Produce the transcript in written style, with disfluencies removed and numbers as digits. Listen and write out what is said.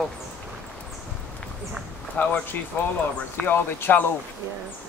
Tower chief all over. See all the shallow. Yeah.